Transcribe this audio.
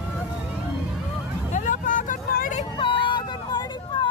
Hello po! Good morning po! Good morning po!